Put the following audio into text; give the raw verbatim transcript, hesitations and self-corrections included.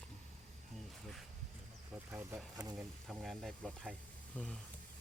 ให้รถ ปลอดภัยได้ทำงานทำงานได้ปลอดภัย อืม